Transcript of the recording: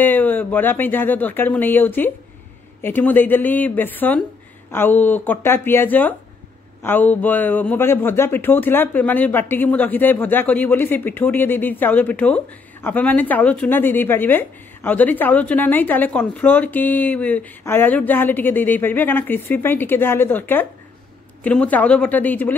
ବରା ପାଇଁ ଯାହା ଯାହା ଦରକାର ମୁଁ ନେଇଯାଉଛି। ଏଠି ମୁଁ ଦେଇଦେଲି ବେସନ ଆଉ କଟା ପିଆଜ, ଆଉ ମୋ ପାଖେ ଭଜା ପିଠଉ ଥିଲା, ମାନେ ବାଟିକି ମୁଁ ରଖିଥାଏ ଭଜା କରିବି ବୋଲି, ସେଇ ପିଠଉ ଟିକେ ଦେଇଦେଇଛି, ଚାଉଳ ପିଠଉ। ଆପଣମାନେ ଚାଉଳ ଚୁନା ଦେଇପାରିବେ, ଆଉ ଯଦି ଚାଉଳ ଚୁନା ନାହିଁ ତାହେଲେ କର୍ଣ୍ଣଫ୍ଲୋର୍ କି ଆରାରୁଟ୍ ଯାହାହେଲେ ଟିକେ ଦେଇପାରିବେ, କାରଣ କ୍ରିସ୍ପି ପାଇଁ ଟିକେ ଯାହାହେଲେ ଦରକାର। କିନ୍ତୁ ମୁଁ ଚାଉଳ ବଟା ଦେଇଛି ବୋଲି।